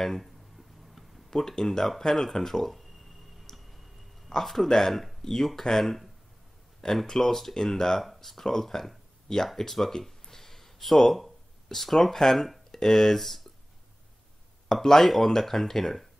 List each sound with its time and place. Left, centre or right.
0.2 s a sound: centre
1.3 s speech: centre
2.8 s a sound: centre
3.5 s tick: centre
4.3 s speech: centre
7.1 s speech: centre
14.7 s speech: centre